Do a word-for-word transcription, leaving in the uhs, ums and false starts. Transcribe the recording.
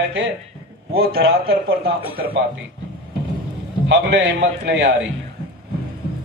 थे वो धरातल पर ना उतर पाती। हमने हिम्मत नहीं हारी।